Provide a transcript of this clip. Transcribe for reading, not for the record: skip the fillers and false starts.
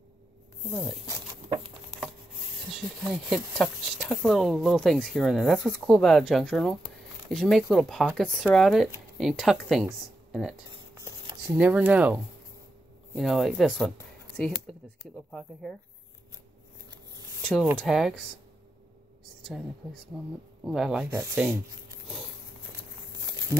I love it. So she kind of tuck little things here and there. That's what's cool about a junk journal, is you make little pockets throughout it and you tuck things in it. So you never know. You know, like this one. See, look at this cute little pocket here. Two little tags. It's time to place moment. Ooh, I like that same.